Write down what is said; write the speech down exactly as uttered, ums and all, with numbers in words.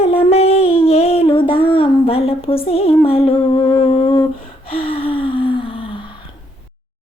ఏలుదాం వలపు సీమలు. హా.